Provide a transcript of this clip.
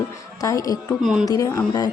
তাই একটু মন্দিরে আমরা।